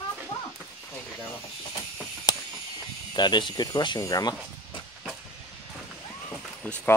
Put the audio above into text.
Thank you, Grandma. That is a good question, Grandma. This